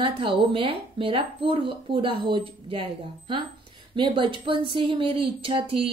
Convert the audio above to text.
था वो मैं मेरा पूरा हो जाएगा। हाँ, मैं बचपन से ही मेरी इच्छा थी।